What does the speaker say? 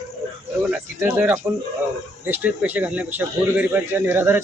बरोबर ना? तिथं जर आपण वेस्टेज पैसे घालण्यापेक्षा गोरगरिबांच्या निराधार.